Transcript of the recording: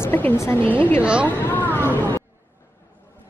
Back in San Diego.